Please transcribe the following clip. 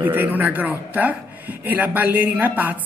Abita in una grotta e la ballerina pazza.